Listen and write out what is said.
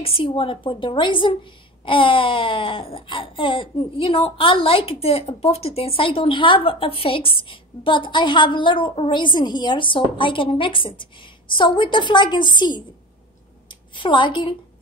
You want to put the raisin. You know, I like the both the things. I don't have a figs, but I have a little raisin here, so I can mix it. So with the flaxseed, flagging.